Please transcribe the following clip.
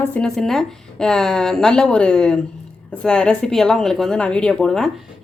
சின்ன சின்ன நல்ல ஒரு ரெசிபியெல்லாம் உங்களுக்கு வந்து நான் வீடியோ போடுவேன்.